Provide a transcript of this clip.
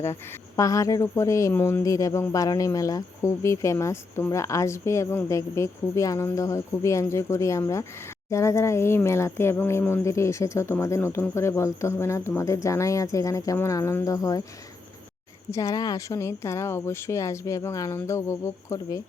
পাহাড়ের উপরে এই মন্দির এবং বারুণী মেলা খুবই ফেমাস। তোমরা আসবে এবং দেখবে, খুবই আনন্দ হয়, খুবই এনজয় করি আমরা। যারা যারা এই মেলাতে এবং এই মন্দিরে এসেছো, তোমাদের নতুন করে বলতে হবে না, তোমাদের জানাই আছে এখানে কেমন আনন্দ হয়। যারা আসোনি তারা অবশ্যই আসবে এবং আনন্দ উপভোগ করবে।